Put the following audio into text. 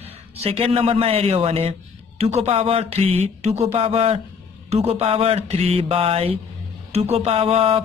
Second नम्बरमा हेऱ्यो भने 2 को पावर 3 2 को पावर 2 को power 3 by 2 को पावर।